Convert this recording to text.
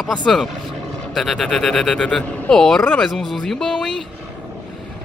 Passando. Porra, mais um zoomzinho bom, hein?